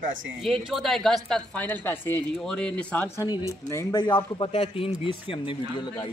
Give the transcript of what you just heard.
पैसे हैं। ये 14 अगस्त तक फाइनल पैसे हैं जी। और ये निसान सनी जी। नहीं भाई, आपको पता है 3.20 की हमने वीडियो लगाई।